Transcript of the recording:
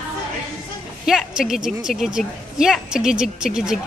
Ya, cigijig, cigijig. Ya, cigijig, cigijig.